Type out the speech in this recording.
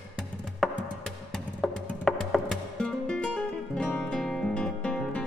(no speech)